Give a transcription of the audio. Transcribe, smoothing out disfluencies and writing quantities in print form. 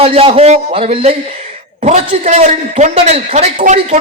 வரவில்லை. புரட்சி தலைவரின் தொண்டனில் கடைக்கோடி.